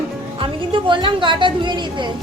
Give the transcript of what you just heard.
আমি কিন্তু বললাম গাটা ধুয়ে নিতে।